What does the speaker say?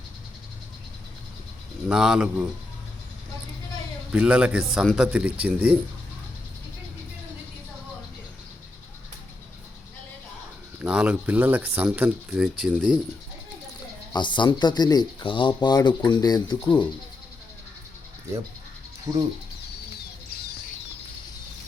నాలుగు పిల్లలకి సంతతినిచ్చింది. నాలుగు పిల్లలకి సంతతినిచ్చింది. ఆ సంతతిని కాపాడుకునేందుకు ఎప్పుడు.